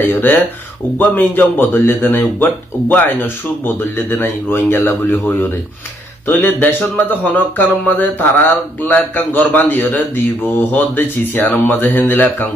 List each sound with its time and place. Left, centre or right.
0.0 s speech: left